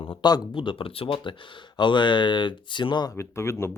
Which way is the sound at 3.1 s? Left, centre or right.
Left.